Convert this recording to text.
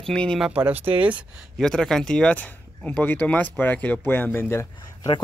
Mínima para ustedes y otra cantidad un poquito más para que lo puedan vender.